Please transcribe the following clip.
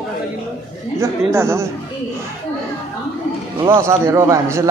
तिनवटा छ। ल साथीहरू, अब हामी चाहिँ।